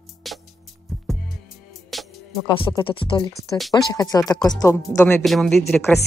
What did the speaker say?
Ну-ка, сколько этот столик стоит? Помнишь, я хотела такой стол в доме мебели, мы видели красивый.